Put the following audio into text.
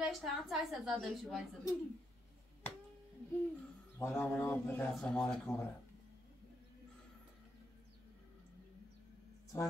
تمام چای سجاده بشی باید. بالا منو به دست مال کبرا. چای.